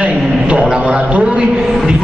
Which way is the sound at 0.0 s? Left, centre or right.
Right.